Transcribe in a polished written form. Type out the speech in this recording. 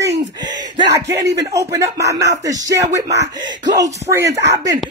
Things that I can't even open up my mouth to share with my close friends. I've been